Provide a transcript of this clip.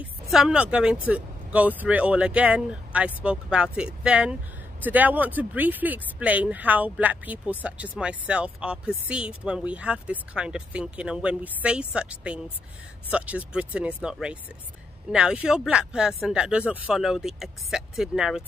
So I'm not going to go through it all again. I spoke about it then. Today I want to briefly explain how black people such as myself are perceived when we have this kind of thinking and when we say such things such as Britain is not racist. Now, if you're a black person that doesn't follow the accepted narrative,